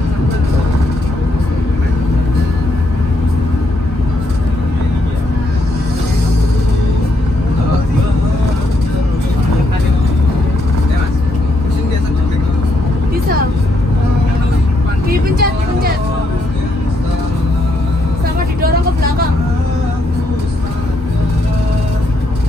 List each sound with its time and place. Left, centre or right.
15.0 s vehicle: right